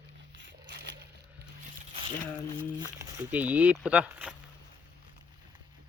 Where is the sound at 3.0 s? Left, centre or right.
Centre.